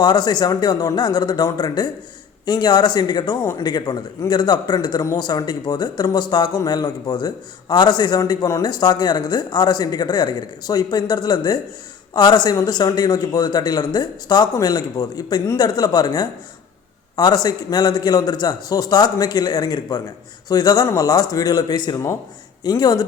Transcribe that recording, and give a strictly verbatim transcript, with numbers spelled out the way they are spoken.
RSI seventy வந்தோடனே அங்கேருந்து down trend. இங்கே ஆர்எஸ்ஐ இண்டிகேட்டரும் இண்டிகேட் பண்ணுது. இங்கேருந்து அப் ட்ரெண்டு திரும்பவும் செவன்ட்டிக்கு போகுது. திரும்ப ஸ்டாக்கும் மேல் நோக்கி போகுது. ஆர்எஸ்ஐ செவன்ட்டிக்கு போனோடனே ஸ்டாக்கும் இறங்குது, ஆர்எஸ்ஐ இண்டிகேட்டரும் இறங்கியிருக்கு. ஸோ இப்போ இந்த இடத்துல இருந்து ஆர்எஸ்ஐ வந்து செவன்ட்டி நோக்கி போகுது தேர்ட்டிலேருந்து, ஸ்டாக்கும் மேல் நோக்கி போகுது. இப்போ இந்த இடத்துல பாருங்கள், ஆர்எஸ்ஐ மேலேருந்து கீழே வந்துருச்சா? ஸோ ஸ்டாக்குமே கீழே இறங்கியிருக்கு பாருங்கள். ஸோ இதை தான் நம்ம லாஸ்ட் வீடியோவில் பேசியிருந்தோம். இங்கே வந்து.